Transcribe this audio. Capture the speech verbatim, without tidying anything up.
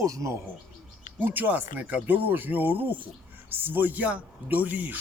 Кожного учасника дорожнього руху своя доріжка.